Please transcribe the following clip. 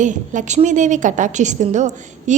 లక్ష్మీదేవి కటాక్షిస్తుందో ఈ.